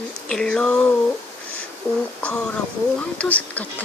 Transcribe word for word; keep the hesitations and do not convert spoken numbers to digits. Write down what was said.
Yellow ochre라고 황토색 같은.